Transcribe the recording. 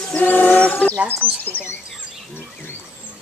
Laat ons bidden.